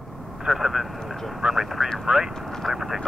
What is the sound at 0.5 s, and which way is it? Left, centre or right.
Speech, centre.